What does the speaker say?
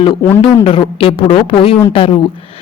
ఉండి ఉండరు, ఎప్పుడో పోయి ఉంటారు.